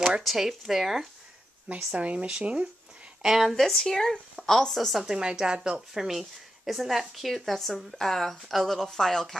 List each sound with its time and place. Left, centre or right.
0.2 s speech: centre
2.0 s speech: right
3.2 s speech: centre
3.5 s speech: centre
5.2 s speech: centre